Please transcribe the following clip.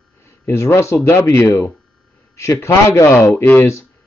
Is Russell W. Chicago is